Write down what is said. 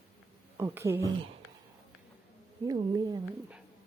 โอเค มีโอเมียมัน